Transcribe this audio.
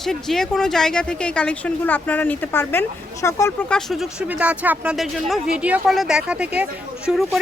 যে কোনো জায়গা থেকে এই কালেকশনগুলো আপনারা নিতে পারবেন। সকল প্রকার সুযোগ সুবিধা আছে আপনাদের জন্য। ভিডিও কলে দেখা থেকে শুরু করে।